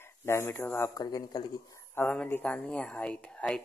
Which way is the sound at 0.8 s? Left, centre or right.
Left.